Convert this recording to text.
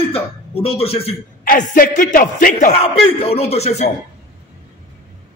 Au nom de Jésus. Exécute vite. Rapide au nom de Jésus.